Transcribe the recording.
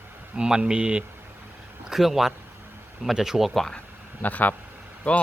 มันมี เครื่องวัด มันจะชัวร์กว่านะครับ ก็